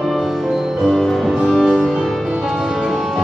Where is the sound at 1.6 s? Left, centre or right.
Centre.